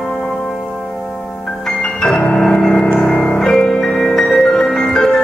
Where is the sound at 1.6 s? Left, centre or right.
Centre.